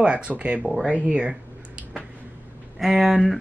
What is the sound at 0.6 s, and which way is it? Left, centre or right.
Speech, centre.